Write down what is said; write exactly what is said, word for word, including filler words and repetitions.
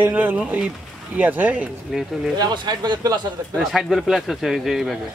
ই আছে। ষাট ব্যাগের প্লাস আছে, ষাট ব্যাগের প্লাস আছে এই যে এই ব্যাগে।